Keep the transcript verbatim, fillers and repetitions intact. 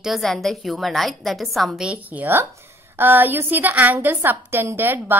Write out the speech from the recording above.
And the human eye, that is somewhere here. Uh, you see the angle subtended by